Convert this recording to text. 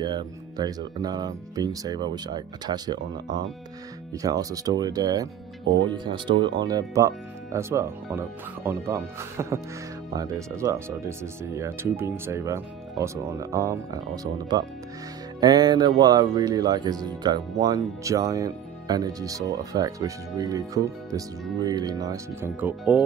There's another beam saber which I attach it on the arm. You can also store it there, or you can store it on the butt as well, on the bum like this as well. So this is the two beam saber, also on the arm and also on the butt. And what I really like is you got one giant energy sword effect, which is really cool. This is really nice. You can go all